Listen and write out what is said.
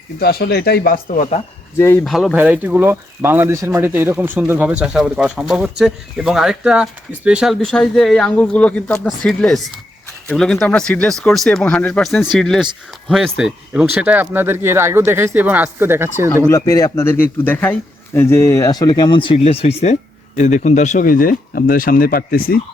কিন্তু আসলে এটাই বাস্তবতা যে এই ভালো ভ্যারাইটিগুলো বাংলাদেশের মাটিতে এরকম সুন্দরভাবে চাষাবাদ করা সম্ভব হচ্ছে। এবং আরেকটা স্পেশাল বিষয় যে এই আঙ্গুরগুলো কিন্তু আপনার সিডলেস, এগুলো কিন্তু আমরা সিডলেস করছি এবং 100% সিডলেস হয়েছে এবং সেটাই আপনাদেরকে এর আগেও দেখাইছি এবং আজকেও দেখাচ্ছি। এগুলো পেরে আপনাদেরকে একটু দেখাই যে আসলে কেমন সিডলেস হয়েছে। এই দেখুন দর্শক, এই যে আপনাদের সামনে পারতেছি।